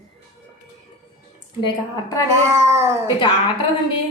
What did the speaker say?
டேய் காட்டுறா, டேய் காட்டுறா தம்பி.